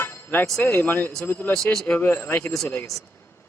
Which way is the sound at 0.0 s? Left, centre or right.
Left.